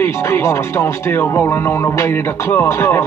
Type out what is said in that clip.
Rolling Stone still rolling on the way to the club.